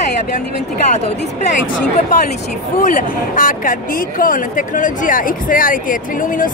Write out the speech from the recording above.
Abbiamo dimenticato, display 5 pollici Full HD con tecnologia X-Reality e Triluminos.